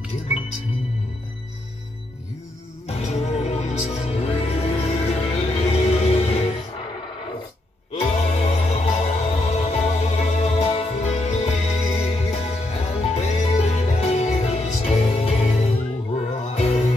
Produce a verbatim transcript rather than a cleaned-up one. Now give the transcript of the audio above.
Guillotine. You don't really love me, and baby, that is all right.